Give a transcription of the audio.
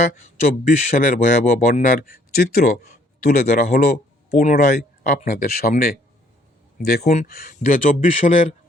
24 সালের ভয়াবহ বন্যার চিত্র তুলে ধরা হলো পুনরায় আপনাদের সামনে। দেখুন 2024 সালের।